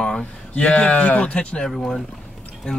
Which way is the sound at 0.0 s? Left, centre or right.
Left.